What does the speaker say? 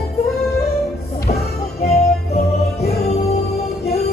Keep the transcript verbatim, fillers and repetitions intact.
So I will care for you, you.